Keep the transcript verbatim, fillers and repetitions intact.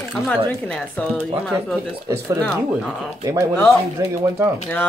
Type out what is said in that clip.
I'm not drinking that, so you might as well just. It's for the no. viewers. Uh-uh. They might want to no. see you drink it one time. No.